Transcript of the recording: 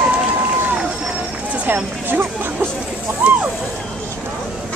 This is him.